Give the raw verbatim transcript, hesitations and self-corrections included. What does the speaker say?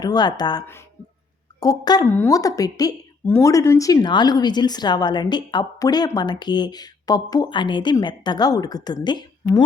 తరువాత కుక్కర్ మూత పెట్టి మూడు నుంచి నాలుగు విజిల్స్ రావాలండి. అప్పుడే మనకి పప్పు అనేది మెత్తగా ఉడుకుతుంది.